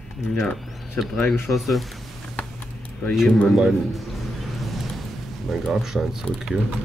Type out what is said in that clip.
Ja, ich habe 3 Geschosse. Bei jedem Ich hole mir meinen Grabstein zurück hier.